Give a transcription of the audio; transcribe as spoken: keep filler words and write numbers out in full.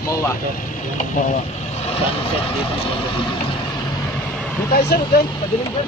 M O A. M O A. Sunset dito. Doon tayo sir, okay? Padilim.